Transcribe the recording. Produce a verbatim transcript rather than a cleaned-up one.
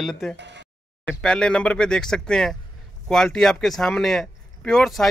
लेते हैं। पहले नंबर पे देख सकते हैं, क्वालिटी आपके सामने है, प्योर।